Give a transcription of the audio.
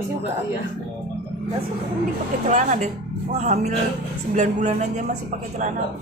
Suka, iya. Nggak suka, mending pakai celana deh. Wah, hamil 9 bulan aja masih pakai celana.